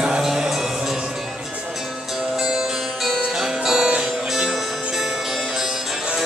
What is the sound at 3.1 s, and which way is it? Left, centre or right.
Music, centre.